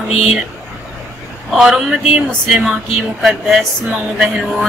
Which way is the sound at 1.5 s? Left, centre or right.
Centre.